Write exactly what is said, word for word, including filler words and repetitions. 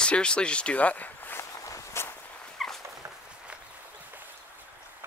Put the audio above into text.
Seriously just do that?